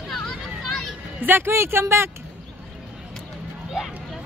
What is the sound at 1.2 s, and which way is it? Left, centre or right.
Speech, right.